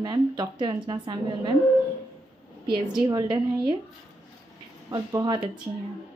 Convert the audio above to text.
Ma'am, doctor Anjana Samuel ma'am, PhD holder हैं ये और बहुत अच्छी हैं।